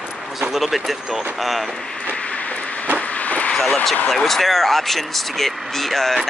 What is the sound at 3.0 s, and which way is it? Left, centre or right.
Vehicle, left.